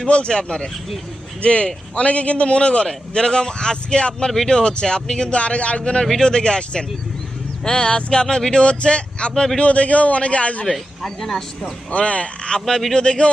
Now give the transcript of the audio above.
বলছে আপনারে যে অনেকে কিন্তু মনে করে যেরকম আজকে আপনার ভিডিও হচ্ছে, আপনি কিন্তু আরেকজনের ভিডিও দেখে আসছেন। হ্যাঁ, আজকে আপনার ভিডিও হচ্ছে, আপনার ভিডিও দেখেও অনেকে আসবে। একজন আসতো। হ্যাঁ, আপনার ভিডিও দেখেও।